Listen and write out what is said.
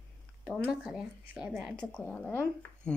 Dolma kalem. Şuraya bir artı koyalım.